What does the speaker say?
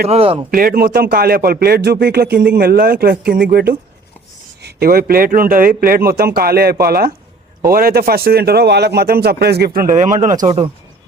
Plate మొత్తం ఖాళీ అయిపోవాలి. ప్లేట్ చూపి ఇట్లా కిందికి మెల్ల ఇట్లా కిందికి పెట్టు. ఇగో ఈ ప్లేట్లు ఉంటుంది, ప్లేట్ మొత్తం ఖాళీ అయిపోవాలా. ఎవరైతే ఫస్ట్ తింటారో వాళ్ళకి మాత్రం సర్ప్రైజ్ గిఫ్ట్ ఉంటుంది. ఏమంటున్నా చోటు?